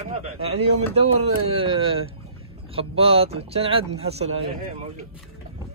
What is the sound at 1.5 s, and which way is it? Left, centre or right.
Speech, centre.